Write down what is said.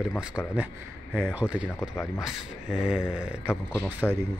れますからね、法的なことがあります。多分このスタイリング。